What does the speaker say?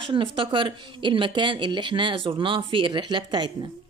عشان نفتكر المكان اللي إحنا زرناه في الرحلة بتاعتنا.